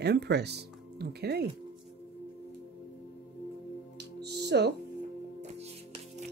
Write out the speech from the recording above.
Empress. Okay. So.